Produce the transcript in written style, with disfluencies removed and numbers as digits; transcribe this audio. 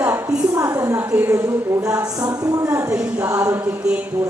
ಪಿಸುಮಾತನ್ನ ಕೇಳೋದು ಕೂಡ ಸಂಪೂರ್ಣ ದೈಹಿಕ ಆರೋಗ್ಯಕ್ಕೆ ಪೂರಕ.